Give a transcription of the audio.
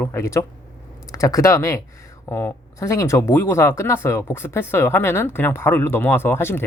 알겠죠? 자, 그 다음에 선생님 저 모의고사 끝났어요. 복습했어요 하면은 그냥 바로 일로 넘어와서 하시면 돼요.